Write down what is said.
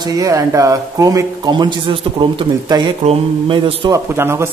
चाहिए। And Chrome एक common चीज़ है दोस्तों, क्रोम तो मिलता ही है। क्रोम में दोस्तों आपको जाना होगा।